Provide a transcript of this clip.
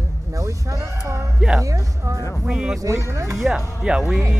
Know each other for years or from Los Angeles? Yeah. We